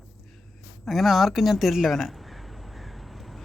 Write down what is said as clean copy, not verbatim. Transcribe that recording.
അങ്ങനെ ആർക്കും ഞാൻ തരില്ല അവനെ.